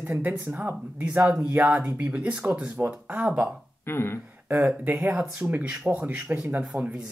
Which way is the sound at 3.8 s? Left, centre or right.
Left.